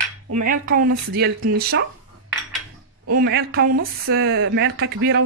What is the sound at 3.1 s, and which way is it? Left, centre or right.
Speech, right.